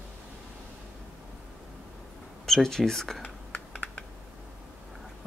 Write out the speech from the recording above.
Przycisk.